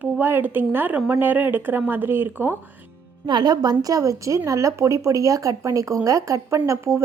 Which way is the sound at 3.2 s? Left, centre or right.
Right.